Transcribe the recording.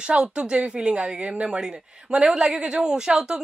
ઉષા ઉત્થુપ જેવી ફિલિંગ આવી ગઈ એમને મળીને. મને એવું લાગ્યું કે જો હું ઉષા ઉત્થુપ.